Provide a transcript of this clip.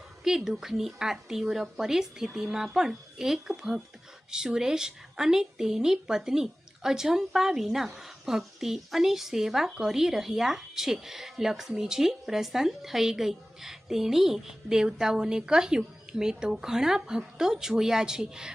કે દુઃખની આ તીવ્ર પરિસ્થિતિમાં પણ એક ભક્ત સુરેશ અને તેની પત્ની અજંપા વિના ભક્તિ અને સેવા કરી રહ્યા છે. લક્ષ્મીજી પ્રસન્ન થઈ ગઈ. તેણીએ દેવતાઓને કહ્યું, મેં તો ઘણા ભક્તો જોયા છે.